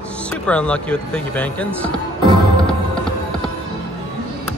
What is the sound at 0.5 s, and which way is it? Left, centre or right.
Speech, centre.